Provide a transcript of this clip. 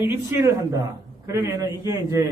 입시를 한다. 그러면은 이게 이제.